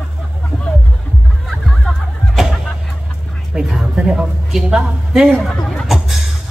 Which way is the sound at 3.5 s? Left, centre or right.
Centre.